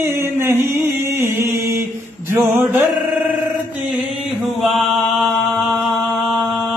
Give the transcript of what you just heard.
नहीं जो डरते हुआ।